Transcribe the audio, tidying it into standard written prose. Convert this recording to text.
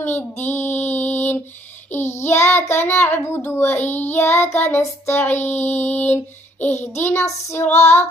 الدين. إياك نعبد وإياك نستعين. اهدنا الصراط.